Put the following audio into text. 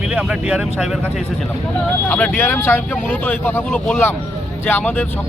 মিলে আমরা ডিআরএম সাহেবের কাছে এসেছিলাম। আমরা ডিআরএম সাহেবকে মূলত এই কথাগুলো বললাম যে আমাদের।